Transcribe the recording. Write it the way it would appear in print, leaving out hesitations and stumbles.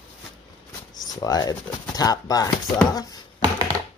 Slide the top box off.